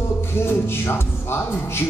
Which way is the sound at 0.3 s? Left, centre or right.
Left.